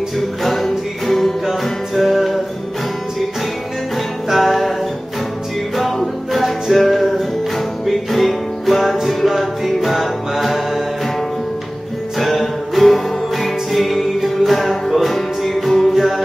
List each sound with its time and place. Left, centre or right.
0.4 s music: centre
2.0 s music: centre
4.3 s music: centre
5.8 s music: centre
10.3 s mantra: centre
12.2 s music: centre
15.9 s music: centre